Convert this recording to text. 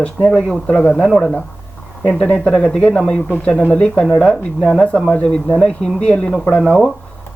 ಪ್ರಶ್ನೆಗಳಿಗೆ ಉತ್ತರಗಳನ್ನು ನೋಡೋಣ. 8ನೇ ತರಗತಿಗೆ ನಮ್ಮ ಯೂಟ್ಯೂಬ್ ಚಾನಲ್ನಲ್ಲಿ ಕನ್ನಡ, ವಿಜ್ಞಾನ, ಸಮಾಜ ವಿಜ್ಞಾನ, ಹಿಂದಿಯಲ್ಲಿನೂ ಕೂಡ ನಾವು.